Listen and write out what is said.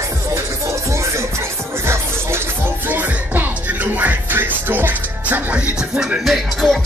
Smoking 420. We got some smoking 420. You know I ain't flexed up. Chopper hit you from the neck up.